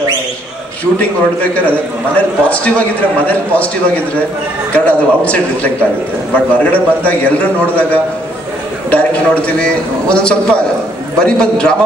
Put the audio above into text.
Shooting ಹೊರಡ್ಬೇಕಾದ್ರೆ ಅದೇ ಮನೇಲಿ positive ಆಗಿದ್ರೆ ಕರೆಕ್ಟ್ ಅದು ಔಟ್ಸೈಡ್ ರಿಫ್ಲೆಕ್ಟ್ ಆಗುತ್ತೆ. ಬಟ್ ಹೊರಗಡೆ ಬಂದಾಗ ಎಲ್ಲರೂ ನೋಡಿದಾಗ ಡೈರೆಕ್ಟ್ ನೋಡ್ತೀವಿ, ಒಂದೊಂದು ಸ್ವಲ್ಪ ಬರೀ ಬಂದು ಡ್ರಾಮಾ.